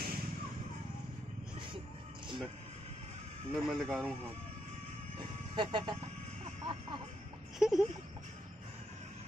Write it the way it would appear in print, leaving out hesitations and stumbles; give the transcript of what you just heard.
ले, ले मैं लगा रहा हूँ हाथ।